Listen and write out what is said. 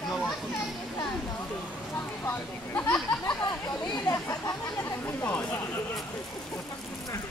Megállt a lélegzet, menjetek.